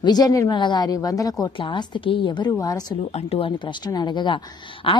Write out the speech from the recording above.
విజయ నిర్మల గారి వందల కోట్ల ఆస్తికి ఎవరు వారసులు అంటూ అని ప్రశ్నను అడగగా.